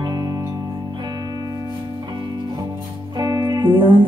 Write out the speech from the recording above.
La.